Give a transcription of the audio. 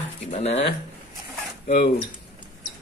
Gimana? Oh.